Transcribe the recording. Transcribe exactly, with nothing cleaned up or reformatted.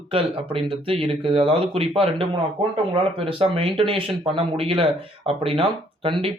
அப்படின்றது இருக்குது. அதாவது குறிப்பாக ரெண்டு மூணு அக்கௌண்ட்டை உங்களால் பெருசாக மெயின்டனேஷன் பண்ண முடியல அப்படின்னா கண்டிப்பாக.